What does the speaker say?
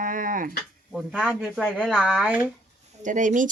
ะ บุญท่านเฮ็ดไว้หลาย จะได้มี